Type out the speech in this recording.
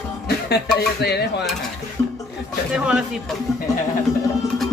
อย่าใส่ได้หัว ใส่ห่อละ10บ่